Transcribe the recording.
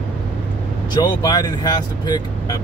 Joe Biden has to pick a